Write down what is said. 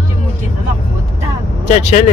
Chạy chế.